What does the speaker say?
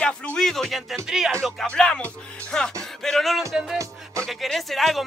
Fluido y entenderías lo que hablamos. Pero no lo entendés porque querés ser algo.